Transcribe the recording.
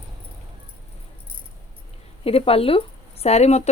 ఇది పళ్ళు. శారీ మొత్తం.